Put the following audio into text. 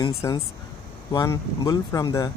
Incense, one bull from the